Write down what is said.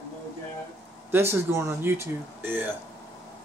This is going on YouTube. Yeah.